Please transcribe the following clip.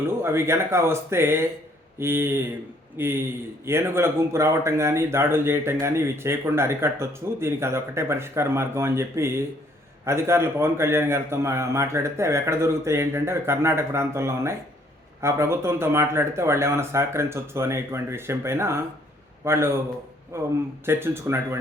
అవి గనక వస్తే ఈ ఈ ఏనుగుల గుంపు రావటం కానీ దాడులు చేయటం కానీ ఇవి చేయకుండా అరికట్టొచ్చు, దీనికి అదొకటే పరిష్కార మార్గం అని చెప్పి అధికారులు పవన్ కళ్యాణ్ గారితో మాట్లాడితే అవి ఎక్కడ దొరుకుతాయి ఏంటంటే అవి కర్ణాటక ప్రాంతంలో ఉన్నాయి. ఆ ప్రభుత్వంతో మాట్లాడితే వాళ్ళు ఏమైనా సహకరించవచ్చు అనేటువంటి విషయం పైన వాళ్ళు చర్చించుకున్నటువంటి.